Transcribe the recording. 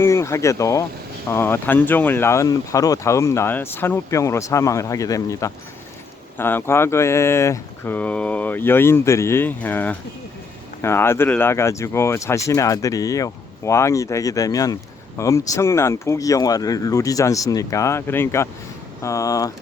불행하게도 단종을 낳은 바로 다음 날 산후병으로 사망을 하게 됩니다. 과거에 그 여인들이 아들을 낳아가지고 자신의 아들이 왕이 되게 되면 엄청난 부귀영화를 누리지 않습니까? 그러니까.